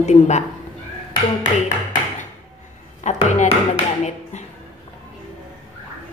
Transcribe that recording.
Timba. Itong plate, after natin magamit.